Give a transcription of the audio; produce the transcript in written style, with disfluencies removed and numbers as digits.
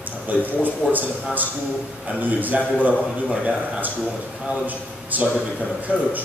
I played 4 sports in high school. I knew exactly what I wanted to do when I got out of high school, I went to college so I could become a coach.